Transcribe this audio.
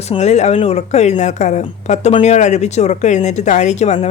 ദിവസങ്ങളിൽ അവൻ ഉറക്കം എഴുന്നേൽക്കാറ്. 10 മണിയോടടുപ്പിച്ച് ഉറക്കം എഴുന്നേറ്റ് താഴേക്ക് വന്നവൻ.